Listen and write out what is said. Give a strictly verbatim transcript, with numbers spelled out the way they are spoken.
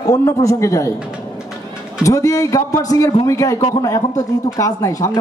অন্য প্রসঙ্গে যাই। যদি এই গাব্বার সিং এর ভূমিকায় কখনো, এখন তো যেহেতু কাজ নাই, সামনে।